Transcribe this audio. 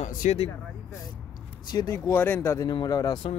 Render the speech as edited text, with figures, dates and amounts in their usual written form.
7:40 tenemos la hora. Son